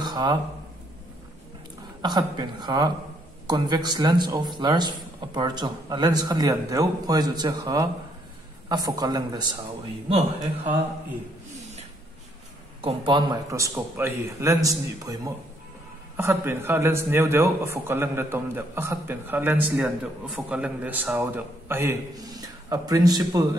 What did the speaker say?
Kha a khat pen kha convex lens of large aperture, a lens kha lian deuh, huai zoh chiang kha a focal length leh sau ahi maw. Hiai kha i compound microscope ahi, lens nih poimoh. A khat pen kha lens neu deuh, a focal length leh tom deuh. A khat pen kha lens lian deuh, a focal length leh sau deuh ahi. A principle.